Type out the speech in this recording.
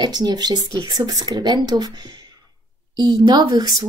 Serdecznie wszystkich subskrybentów i nowych